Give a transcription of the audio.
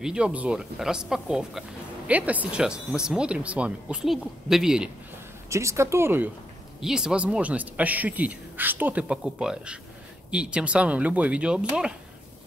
Видеообзор, распаковка. Это сейчас мы смотрим с вами услугу доверия, через которую есть возможность ощутить, что ты покупаешь. И тем самым любой видеообзор.